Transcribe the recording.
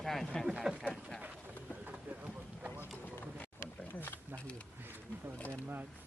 ใช่ใช่ใช่ใช่ใช่ ได้อยู่ โดดเด่นมาก